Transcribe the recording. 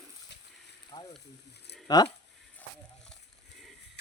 हा.